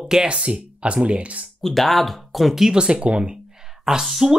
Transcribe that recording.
Enlouquece as mulheres. Cuidado com o que você come. A sua